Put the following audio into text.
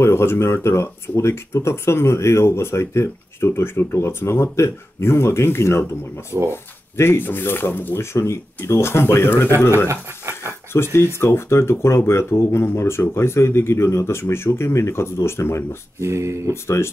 売を始められたら、そこできっとたくさんの笑顔が咲いて、人と人とがつながって、日本が元気になると思います。ぜひ富澤さんもご一緒に移動販売やられてください。そしていつかお二人とコラボや東北のマルシェを開催できるように、私も一生懸命に活動してまいります。お伝えし